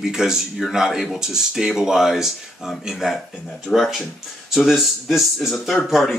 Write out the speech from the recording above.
Because you're not able to stabilize in that direction. So this is a third-party